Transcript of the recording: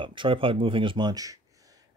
tripod moving as much.